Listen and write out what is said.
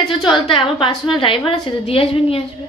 চল, তাই আমার পার্সোনাল ড্রাইভার আছে তো, দিয়ে আসবে নিয়ে আসবে।